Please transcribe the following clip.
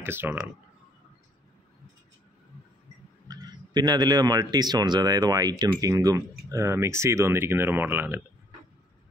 സ്റ്റോണാണ്. പിന്നെ അതിൽ multi stones, അതായത് വൈറ്റും പിങ്കും മിക്സ് ചെയ്ത് വന്നിരിക്കുന്ന ഒരു മോഡലാണിത്.